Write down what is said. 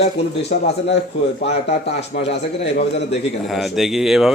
কোনো ডিস্টার্ব আছে না, পাটা টাস মাস আছে কিনা, এভাবে যেন দেখি কেন। হ্যাঁ, দেখি এভাবে।